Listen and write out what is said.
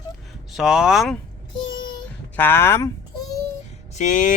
สอง สาม สี่